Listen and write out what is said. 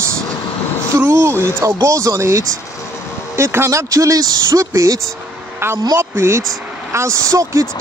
Through it or goes on it, it can actually sweep it and mop it and soak it.